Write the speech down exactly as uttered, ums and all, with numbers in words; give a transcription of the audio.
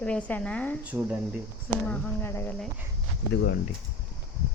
వేసానా? చూడండి ఒకసారి. మొహం కడగలే. ఇదిగోండి.